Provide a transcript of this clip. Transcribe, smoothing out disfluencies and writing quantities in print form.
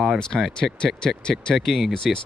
It's kind of tick, tick, tick, tick, ticking. You can see it's